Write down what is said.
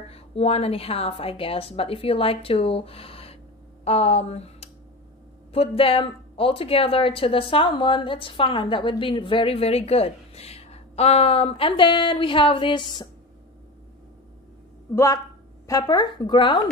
1.5, I guess. But if you like to put them all together to the salmon, it's fine. That would be very, very good. And then we have this black pepper ground.